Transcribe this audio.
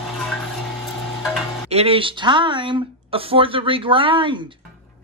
It is time for the regrind.